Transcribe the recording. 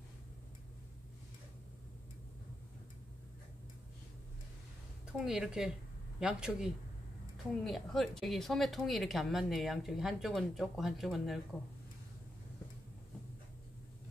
통이 이렇게 양쪽이 통이 저기 소매 통이 이렇게 안 맞네요. 양쪽이 한쪽은 좁고 한쪽은 넓고.